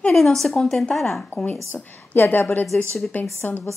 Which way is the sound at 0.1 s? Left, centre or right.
Centre.